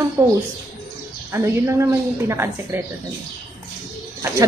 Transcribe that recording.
Post. Ano, yun lang naman yung pinaka-sekreto dun eh. At